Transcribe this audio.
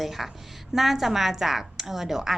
ค่ะ น่าจะมาจากเดี๋ยวอ่าน